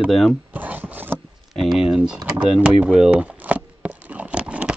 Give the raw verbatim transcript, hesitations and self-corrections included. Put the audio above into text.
Them, and then we will.